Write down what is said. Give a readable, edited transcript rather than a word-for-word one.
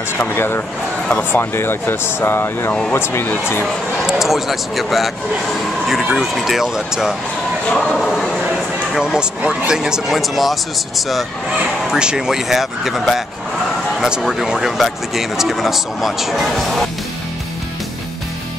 Come together, have a fun day like this. You know, what's it mean to the team? It's always nice to give back. You'd agree with me, Dale, that you know, the most important thing isn't wins and losses. It's appreciating what you have and giving back. And that's what we're doing. We're giving back to the game that's given us so much.